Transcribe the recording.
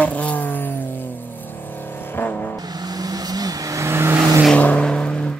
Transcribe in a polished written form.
(no speech)